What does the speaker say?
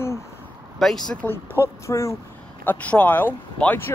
Basically put through a trial by jury.